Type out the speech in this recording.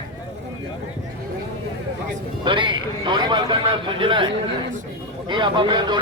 तरी जोडी मालकांना सूचना आहे की आपापल्या जोडी.